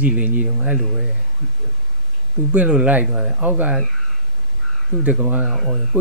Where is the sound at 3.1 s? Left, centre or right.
Centre.